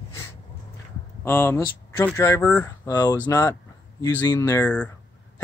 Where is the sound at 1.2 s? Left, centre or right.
Centre.